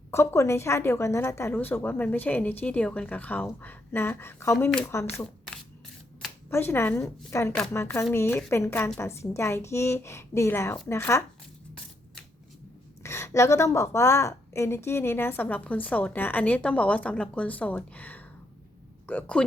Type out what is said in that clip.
คบคนในชาติเดียวกันนั่นแหละแต่รู้สึกว่ามันไม่ใช่ energy เดียวกันกับเขานะเขาไม่มีความสุข เพราะฉะนั้นการกลับมาครั้งนี้เป็นการตัดสินใจที่ดีแล้วนะคะ แล้วก็ต้องบอกว่า energy นี้นะสำหรับคนโสดนะ อันนี้ต้องบอกว่าสำหรับคนโสด คุณ